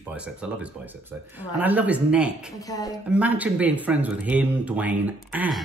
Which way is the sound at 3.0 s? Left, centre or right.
Centre.